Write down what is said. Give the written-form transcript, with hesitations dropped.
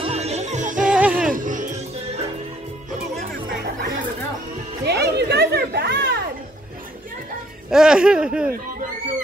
Dang, you guys are bad.